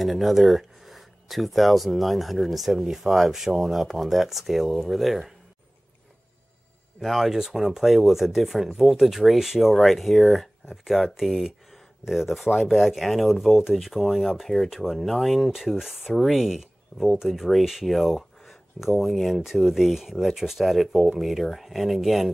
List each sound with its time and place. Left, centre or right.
0.0 s speech: centre
7.0 s speech: centre